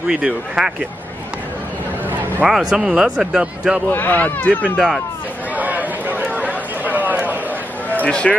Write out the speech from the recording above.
We do. Hack it. Wow, someone loves a double Dippin' Dots. You sure?